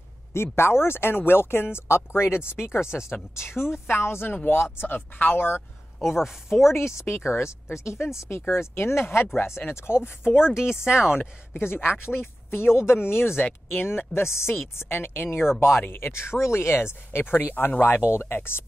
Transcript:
The Bowers & Wilkins upgraded speaker system, 2,000 watts of power, over 40 speakers. There's even speakers in the headrest, and it's called 4D sound because you actually feel the music in the seats and in your body. It truly is a pretty unrivaled experience.